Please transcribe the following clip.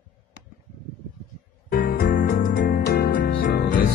So let's